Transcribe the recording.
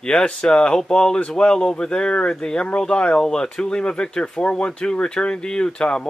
Yes, hope all is well over there in the Emerald Isle. 2 Lima Victor 412 returning to you, Tom.